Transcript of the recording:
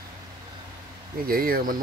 Như vậy mình.